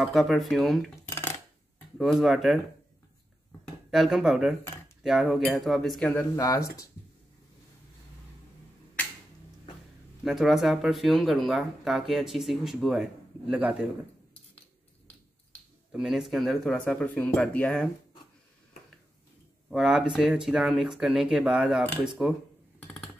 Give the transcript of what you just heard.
आपका perfumed rose water talcum powder तैयार हो गया है। तो अब इसके अंदर लास्ट मैं थोड़ा सा परफ्यूम करूँगा ताकि अच्छी सी खुशबू आए लगाते वक्त। तो मैंने इसके अंदर थोड़ा सा परफ्यूम कर दिया है और आप इसे अच्छी तरह मिक्स करने के बाद आपको इसको।